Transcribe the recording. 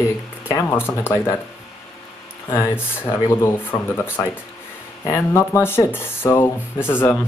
Cam or something like that. It's available from the website. And not much shit. So this is a